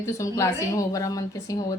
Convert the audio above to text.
ಸುಮ್ ಕ್ಲಾಸಿಗೆ ಹೋಗ್ಬರಮ್ ಅಂತ ಹೋದೆ.